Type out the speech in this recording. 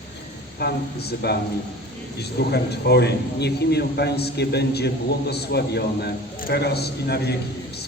Pan z wami. I z duchem Twoim. Niech imię Pańskie będzie błogosławione. Teraz i na wieki.